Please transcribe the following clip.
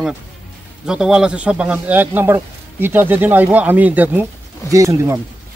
যত ওয়াল আছে সব ভাঙান। এক নম্বর ইটা যেদিন আইব আমি দেখবো যে দিব আমি।